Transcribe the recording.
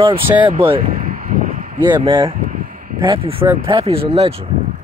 What I'm saying? But yeah, man, Pappy forever. Pappy's a legend.